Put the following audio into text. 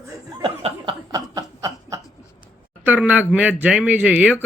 ખતરનાક મેચ જામી છે. એક.